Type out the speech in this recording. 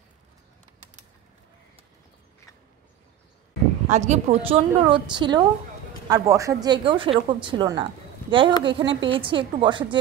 আজকে প্রচণ্ড রোদ ছিল আর বসার জায়গাও সেরকম ছিল না। যাই হোক, এখানে পেয়েছি একটু বসার জায়গা।